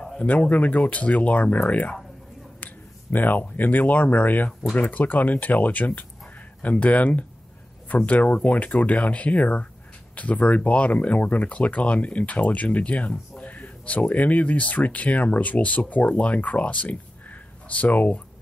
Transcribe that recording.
And then we're going to go to the alarm area. Now, in the alarm area, we're going to click on Intelligent, and then from there we're going to go down here to the very bottom and we're going to click on Intelligent again. So any of these three cameras will support line crossing. So